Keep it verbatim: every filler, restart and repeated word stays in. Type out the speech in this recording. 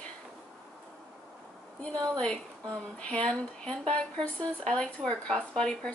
You know, like um, hand handbag purses. I like to wear crossbody purses.